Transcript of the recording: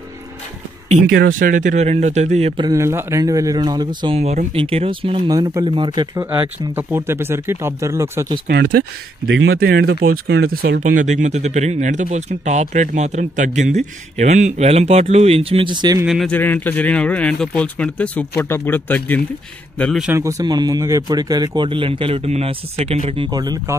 ఇంకే రోజు సైడ్ అయితే 22వ తేదీ ఏప్రిల్ నెల 2024 సోమవారం. ఇంకే రోజు మనం మదనపల్లి మార్కెట్లో యాక్షన్ అంతా పూర్తి అయిపోయేసరికి టాప్ ధరలు ఒకసారి చూసుకున్నట్టయితే దిగుమతి నేటితో పోల్చుకున్నట్టయితే స్వల్పంగా దిగుమతి అయితే పెరిగింది. నేటితో పోల్చుకుని టాప్ రేట్ మాత్రం తగ్గింది. ఈవెన్ వేలంపాట్లు ఇంచుమించు సేమ్ నిన్న జరిగినట్లు జరిగినా కూడా నేటితో పోల్చుకుంటే సూపర్ టాప్ కూడా తగ్గింది. ధరల విషయానికి వస్తే మనం ముందుగా ఎప్పటికాయలు క్వాలిటీలు, వెనకాయలు vitamin second రకం క్వాలిటీలు.